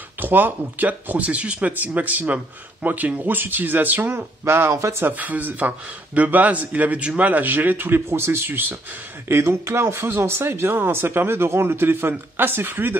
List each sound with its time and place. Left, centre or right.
0.2 s speech: right
4.5 s speech: right
5.0 s speech: right
9.3 s speech: right